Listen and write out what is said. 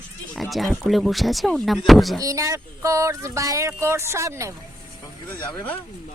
আর যার কোলে বসে আছে ওর নাম পূজা। ইনার কোর্স, বাইরের কোর্স সব নেব। যাবে না।